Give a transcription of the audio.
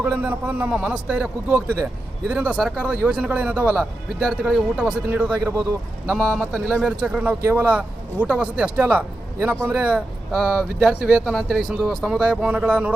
ಏನಪ್ಪ ಅಂದ್ರೆ ನಮ್ಮ ಮನಸ್ಥೈರ್ಯ ಕುಗ್ಗಿ ಹೋಗ್ತಿದೆ. ಇದರಿಂದ ಸರ್ಕಾರದ ಯೋಜನೆಗಳೇನಿದಾವಲ್ಲ, ವಿದ್ಯಾರ್ಥಿಗಳಿಗೆ ಊಟ ವಸತಿ ನೀಡೋದಾಗಿರ್ಬೋದು, ನಮ್ಮ ಮತ್ತು ನಿಲಯ ಮೇಲ್ವಿಚಾರಕರು ನಾವು ಕೇವಲ ಊಟ ವಸತಿ ಅಷ್ಟೇ ಅಲ್ಲ, ಏನಪ್ಪ ಅಂದರೆ ವಿದ್ಯಾರ್ಥಿ ವೇತನ ಅಂತೇಳಿ ಒಂದು ಸಮುದಾಯ ಭವನಗಳ ನೋಡೋ.